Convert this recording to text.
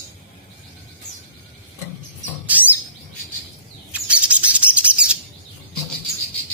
(no speech)